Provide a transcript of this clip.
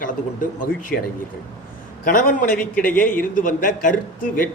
கலந்து கொண்டு மகிழ்ச்சி அடைவீர்கள். கணவன் மனைவிக்கிடையே இருந்து வந்த கருத்து.